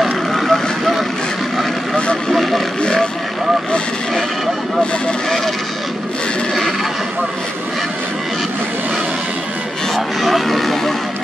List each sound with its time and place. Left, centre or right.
0.0 s vehicle: centre
2.3 s vehicle: centre
2.8 s vehicle: centre
9.9 s music: centre